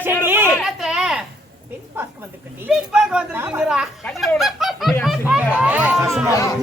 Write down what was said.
பெண் பார்க்க வந்திருக்கேன்டி. பெண் பார்க்க வந்திருக்கீங்களா?